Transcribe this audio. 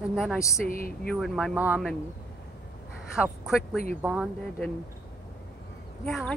And then I see you and my mom and how quickly you bonded, and yeah, I